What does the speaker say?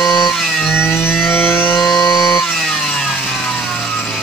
(no speech)